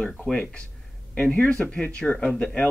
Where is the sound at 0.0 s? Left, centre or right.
Centre.